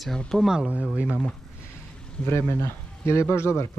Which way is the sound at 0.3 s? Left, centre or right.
Centre.